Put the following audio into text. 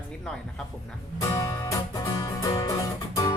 นิดหน่อยนะครับผมนะ